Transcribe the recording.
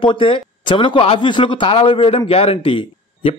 పోతే చివరకు ఆఫీసులకు తాళాలు వేయడం గ్యారంటీ.